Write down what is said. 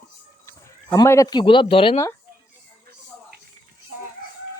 আম্মা, এটা কি গোলাপ ধরে না?